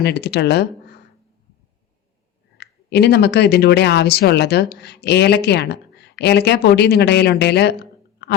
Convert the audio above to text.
എടുത്തിട്ടുള്ളത്. ഇനി നമുക്ക് ഇതിന്റെ കൂടെ ആവശ്യമുള്ളത് ഏലക്കയാണ്. ഏലക്ക പൊടി നിങ്ങളുടെ കയ്യിലുണ്ടെങ്കിൽ.